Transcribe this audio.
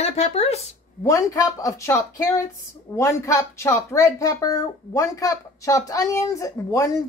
Peppers, 1 cup of chopped carrots, 1 cup chopped red pepper, 1 cup chopped onions, 1